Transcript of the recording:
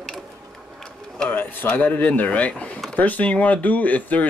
Alright, so I got it in there, right? First thing you want to do, if there